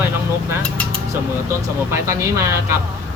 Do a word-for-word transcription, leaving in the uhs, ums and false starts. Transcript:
น้องนุกนะ เสมอต้นเสมอไปตอนนี้มากับ